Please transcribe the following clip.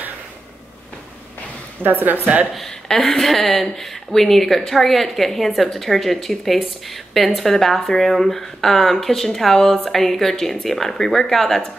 That's enough said. And then we need to go to Target to get hand soap, detergent, toothpaste, bins for the bathroom, kitchen towels. I need to go to GNC. I'm out of pre-workout. That's a